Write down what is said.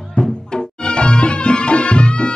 (no speech)